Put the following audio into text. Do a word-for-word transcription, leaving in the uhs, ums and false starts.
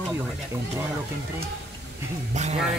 Entré a lo que entré.